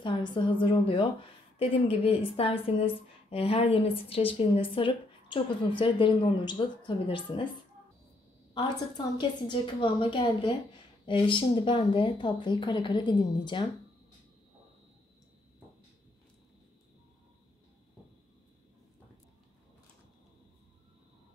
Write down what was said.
Servise hazır oluyor. Dediğim gibi isterseniz her yerine streç filmle sarıp çok uzun süre derin dondurucuda tutabilirsiniz. Artık tam kesilecek kıvama geldi. Şimdi ben de tatlıyı kare kare dilimleyeceğim.